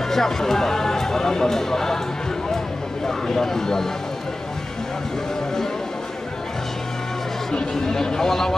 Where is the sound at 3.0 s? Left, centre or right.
Centre.